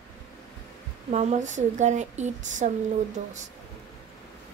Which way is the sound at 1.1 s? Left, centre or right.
Right.